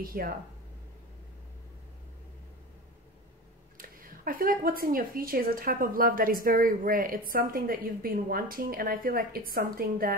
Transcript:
Here. I feel like what's in your future is a type of love that is very rare. It's something that you've been wanting, and I feel like it's something that